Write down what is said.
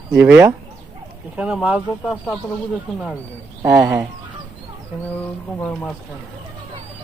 জি ভাইয়া। এখানে মাছ ধরতে আসলে আপনারা বুঝে শুনে আসবেন। হ্যাঁ হ্যাঁ। এখানে ওরকম ভাবে মাছ খায় না।